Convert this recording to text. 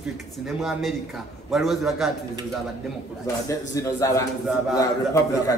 Districts ne mu America waliwo zebagaa nti ezo zaba Democrats. Zino zaba Republican.